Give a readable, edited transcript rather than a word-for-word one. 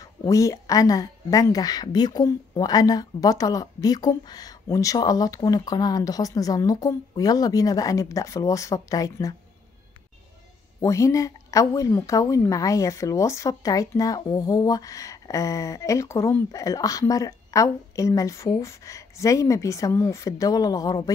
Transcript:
وأنا بنجح بيكم وأنا بطلة بيكم، وإن شاء الله تكون القناة عند حسن ظنكم. ويلا بينا بقى نبدأ في الوصفة بتاعتنا. وهنا أول مكون معايا في الوصفة بتاعتنا وهو الكرنب الأحمر أو الملفوف زي ما بيسموه في الدول العربية.